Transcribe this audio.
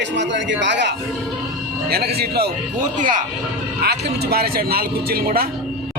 మాత్రానికి బాగా వెనక సీట్లో పూర్తిగా ఆక్రమించి పారేశాడు 4 కుర్చీలు కూడా.